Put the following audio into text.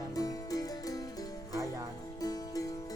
หายาเนาะ